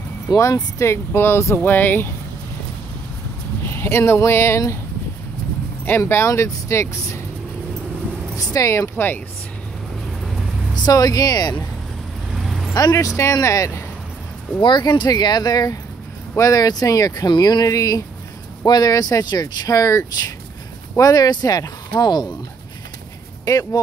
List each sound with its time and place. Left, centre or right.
0.4 s speech: left
3.6 s speech: left
5.9 s speech: left
8.5 s speech: left
10.7 s speech: left
12.4 s vehicle: centre
12.9 s speech: left
14.7 s speech: left
19.8 s speech: left
21.0 s speech: left
23.4 s speech: left